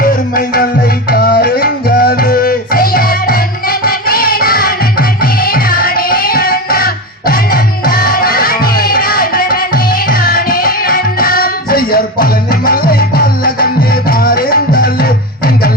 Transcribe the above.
பெருமைகளை தாருங்களே. செய்யர் பழனி மலை பாலகனே பாருங்களே. எங்கள்.